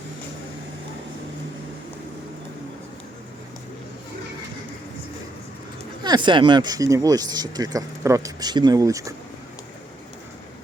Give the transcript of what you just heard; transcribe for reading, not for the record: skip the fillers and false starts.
А вся ми на пішохідній вуличці, ще кілька кроків пішохідною вуличкою.